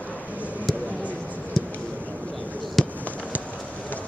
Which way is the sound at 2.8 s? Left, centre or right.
Centre.